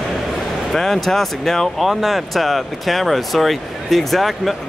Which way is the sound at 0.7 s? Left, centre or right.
Centre.